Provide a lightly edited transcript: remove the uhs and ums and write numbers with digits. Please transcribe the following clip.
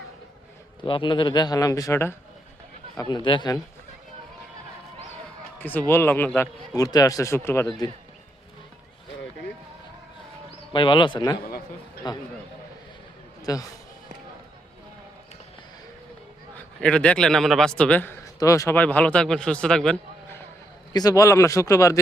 তো আপনাদের দেখালাম বিষয়টা, আপনি দেখেন। কিছু বললাম না, যাক ঘুরতে আসছে শুক্রবারের দিন। ভাই ভালো আছেন না? হ্যাঁ। তো এটা দেখলেন আমরা বাস্তবে। তো সবাই ভালো থাকবেন, সুস্থ থাকবেন। কিছু বললাম না, শুক্রবার দিন।